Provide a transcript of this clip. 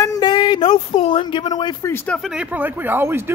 Monday, no fooling, giving away free stuff in April like we always do.